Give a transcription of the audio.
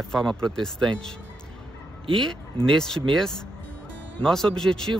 Reforma Protestante. E, neste mês, nosso objetivo